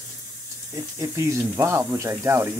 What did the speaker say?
If he's involved, which I doubt, he